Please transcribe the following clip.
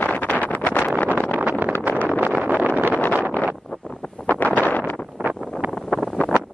(no speech)